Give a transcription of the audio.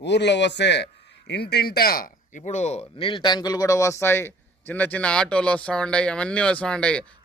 ఊర్లో వస్తే ఇంటింటా ఇప్పుడు నీళ్ళ ట్యాంకులు కూడా వస్తాయి, చిన్న చిన్న ఆటోలు వస్తూ ఉన్నాయి, అవన్నీ వస్తూ ఉన్నాయి.